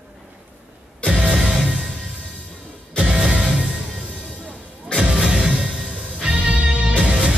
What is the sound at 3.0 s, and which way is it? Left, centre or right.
Music, right.